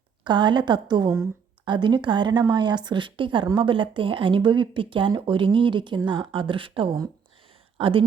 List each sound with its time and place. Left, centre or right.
0.3 s a woman's voice: centre